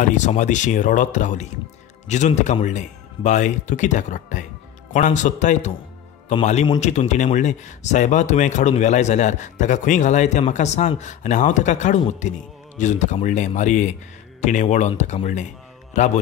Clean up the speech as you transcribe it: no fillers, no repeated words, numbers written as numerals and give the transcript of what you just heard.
मारी समाधीशी रडत रावली. जेजून तिका म्हणलें, बाय, तूं कित्याक रडटाय? कोणाक सोदताय तूं? तो माली म्हणची तूं. तिणें म्हणलें, सायबा, तुवें काडून वेलाय जाल्यार ताका खंय घालाय तें म्हाका सांग आनी हांव ताका काडून वतली. जेजून तिका म्हणलें, मारये. तिणें वळोन ताका म्हणलें, राबोनी.